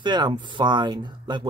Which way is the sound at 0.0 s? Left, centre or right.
Centre.